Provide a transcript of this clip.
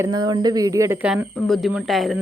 കൊണ്ട് വീഡിയോ എടുക്കാൻ ബുദ്ധിമുട്ടായിരുന്നു.